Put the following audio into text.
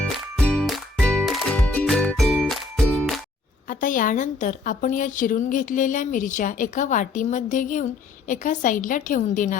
आता यानंतर आपण या चिरून घेतलेल्या मिरच्या एका वाटीमध्ये घेऊन एका साईडला ठेवून देणार.